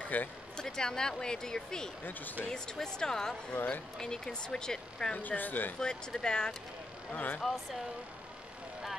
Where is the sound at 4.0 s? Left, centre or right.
Centre.